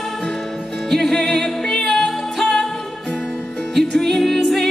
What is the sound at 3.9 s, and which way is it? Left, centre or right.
Music, centre.